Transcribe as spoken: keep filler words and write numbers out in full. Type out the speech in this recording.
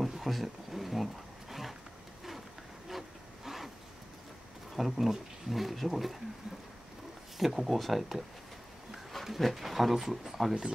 こうして、こう軽く乗るでしょ、これ。で、ここを押さえて、で、軽く上げて。